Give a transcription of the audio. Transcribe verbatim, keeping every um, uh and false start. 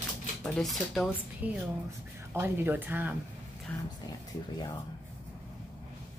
I just took those pills. Oh, I need to do a time, time stamp too for y'all.